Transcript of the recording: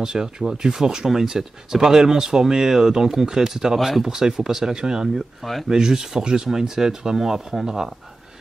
Tu vois. Tu forges ton mindset. C'est pas réellement se former dans le concret, etc. Parce que pour ça, il faut passer à l'action, il y a rien de mieux. Mais juste forger son mindset, vraiment apprendre à.